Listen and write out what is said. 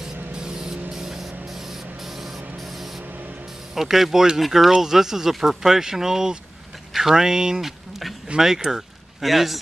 Okay, boys and girls, this is a professional train maker. And